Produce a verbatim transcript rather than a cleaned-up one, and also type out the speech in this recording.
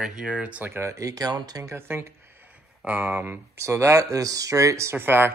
Right here, it's like a eight gallon tank, I think. Um, so that is straight surfactant.